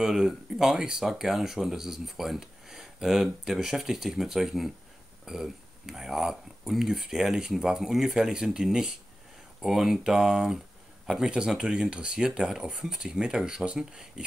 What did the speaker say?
Würde, ja, ich sag gerne schon, das ist ein Freund. Der beschäftigt sich mit solchen, naja, ungefährlichen Waffen. Ungefährlich sind die nicht. Und da hat mich das natürlich interessiert. Der hat auf 50 Meter geschossen. Ich